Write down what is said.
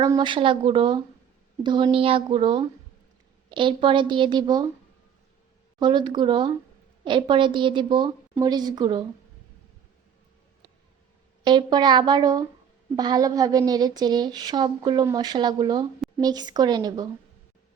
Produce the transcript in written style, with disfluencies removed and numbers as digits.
গরম মশলা গুঁড়ো, ধনিয়া গুঁড়ো, এরপরে দিয়ে দিব হলুদ গুঁড়ো, এরপরে দিয়ে দিব মরিচ গুঁড়ো। এরপরে আবারও ভালোভাবে নেড়ে চেড়ে সবগুলো মশলাগুলো মিক্স করে নেব।